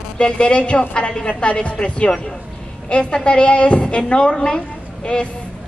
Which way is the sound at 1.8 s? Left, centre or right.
Centre.